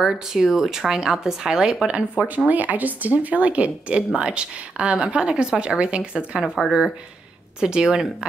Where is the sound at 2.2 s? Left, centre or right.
Right.